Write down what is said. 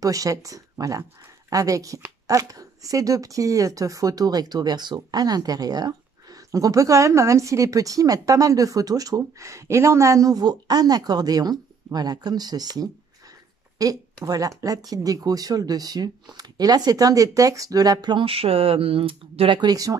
pochette, voilà, avec, hop, ces deux petites photos recto verso à l'intérieur. Donc on peut quand même, même s'il est petit, mettre pas mal de photos, je trouve. Et là, on a à nouveau un accordéon, voilà, comme ceci. Et voilà la petite déco sur le dessus. Et là, c'est un des textes de la planche de la collection.